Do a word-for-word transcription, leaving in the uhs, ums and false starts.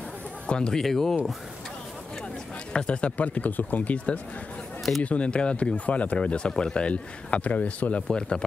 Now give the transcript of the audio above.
Cuando llegó hasta esta parte con sus conquistas, él hizo una entrada triunfal a través de esa puerta. Él atravesó la puerta.